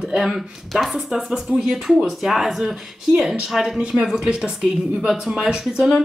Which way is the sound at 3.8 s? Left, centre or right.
Centre.